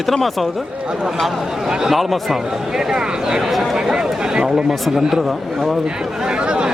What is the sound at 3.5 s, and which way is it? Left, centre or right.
Speech, centre.